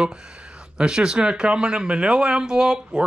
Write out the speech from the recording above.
It's just going to come in a manila envelope. We're